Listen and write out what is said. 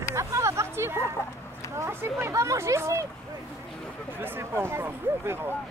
Après, on va partir. Je sais pas, il va manger ici. Je sais pas encore, on verra.